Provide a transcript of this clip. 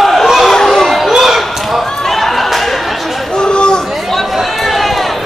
Vurun!